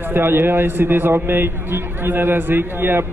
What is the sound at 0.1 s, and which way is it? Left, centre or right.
A man's voice, right.